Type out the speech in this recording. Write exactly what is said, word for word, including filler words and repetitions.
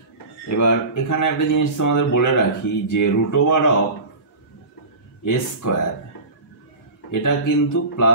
এবার এখানে একটা জিনিস তোমাদের বলে রাখি যে root over of a square এটা কিন্তু প্লাস।